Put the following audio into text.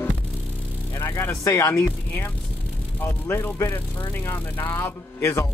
And I gotta say, on these amps, a little bit of turning on the knob is a